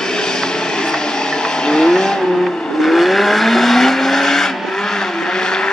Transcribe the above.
(no speech)